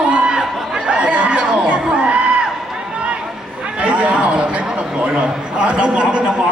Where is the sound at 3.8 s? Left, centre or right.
Right.